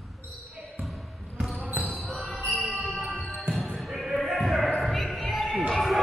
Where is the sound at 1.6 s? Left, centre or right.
Right.